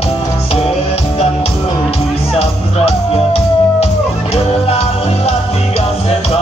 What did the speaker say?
Setan penghisap rakyat, gelarlah tiga setan.